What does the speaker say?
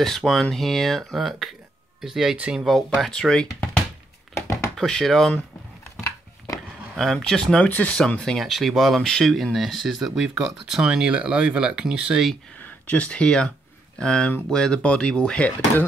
This one here, look, is the 18 volt battery. Push it on. Just notice something actually while I'm shooting this, is that we've got the tiny little overlap. Can you see just here where the body will hit? But it doesn't